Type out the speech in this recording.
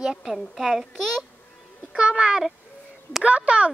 Dwie pętelki i komar gotowy.